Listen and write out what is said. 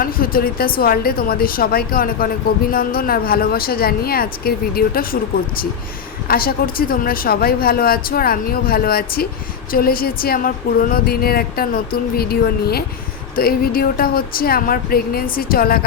সুচরিতাস ওয়ার্ল্ডে তোমাদের সবাইকে অনেক অনেক অভিনন্দন আর ভালোবাসা জানিয়ে আজকের ভিডিওটা শুরু করছি। আশা করছি তোমরা সবাই ভালো আছো আর আমিও ভালো আছি। চলে এসেছি আমার পুরনো দিনের একটা নতুন ভিডিও নিয়ে। তো এই ভিডিওটা হচ্ছে আমার প্রেগনেন্সি চলাকালীন।